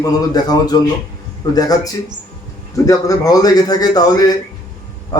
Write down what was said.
হলুদ দেখানোর জন্য। তো দেখাচ্ছি, যদি আপনাদের ভালো লেগে থাকে তাহলে।